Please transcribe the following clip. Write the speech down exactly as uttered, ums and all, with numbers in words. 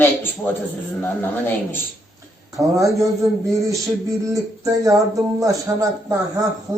Etmiş bu atasözünün anlamı neymiş? Karagöz'üm, bir işi birlikte yardımlaşarak daha.